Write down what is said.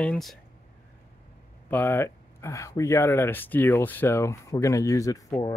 But we got it at a steal, so we're gonna use it for